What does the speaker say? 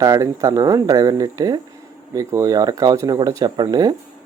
ఆడింతాను డ్రైవర్ని. మీకు ఎవరికి కావాల్సినా కూడా చెప్పండి.